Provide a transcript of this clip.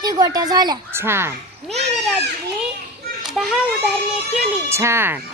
गोट्या झाल्या. छान. मी विराजनी 10 उदाहरणे केली. छान.